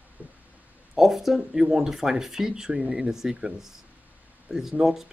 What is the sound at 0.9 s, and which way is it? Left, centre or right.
Speech, centre.